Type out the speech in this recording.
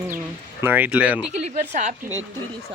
நைட்டில். வெட்டிக்கிளி பேர் சாப்பிட்டு.